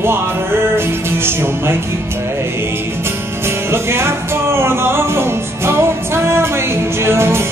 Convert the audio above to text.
Water, she'll make you pay. Look out for those old-time angels.